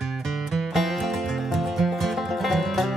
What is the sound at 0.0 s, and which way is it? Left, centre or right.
Music, centre.